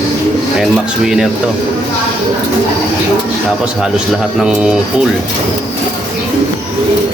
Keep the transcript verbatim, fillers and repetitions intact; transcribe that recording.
N MAX winner to. Tapos halos lahat ng pool.